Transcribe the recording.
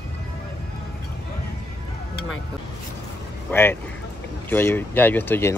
Bueno, ya yo estoy lleno.